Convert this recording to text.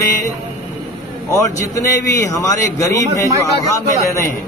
और जितने भी हमारे गरीब हैं जो अभाव में रह रहे हैं।